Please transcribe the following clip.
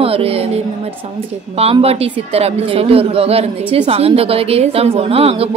ஒரு இந்த மாதிரி சவுண்டு கேட்கும். பாம்பாட்டி சித்தர் அப்படின்னு சொல்லிட்டு ஒரு குகை இருந்துச்சு. ஸோ அந்த குகைக்கு தான் போனோம். அங்கே.